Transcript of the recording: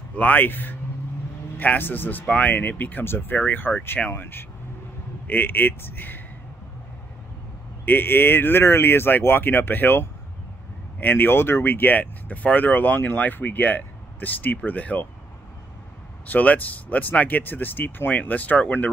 Life passes us by and it becomes a very hard challenge. It literally is like walking up a hill, and the older we get, the farther along in life we get, the steeper the hill. So let's not get to the steep point. Let's start when the